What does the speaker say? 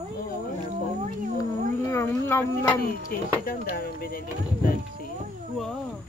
Oo. Nom nom nom. Si JC daw, ang daming binili ng Pepsi. Wow.